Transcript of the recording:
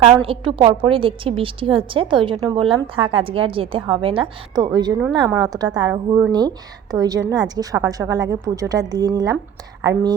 কারণ একটু পরপরই দেখছি বৃষ্টি হচ্ছে, তো ওই জন্য বললাম থাক আজকে আর যেতে হবে না। তো ওই জন্য না আমার অতটা তাড়াহুড়ো নেই, তো ওই জন্য আজকে সকাল সকাল আগে পুজোটা দিয়ে নিলাম। আর মেয়ে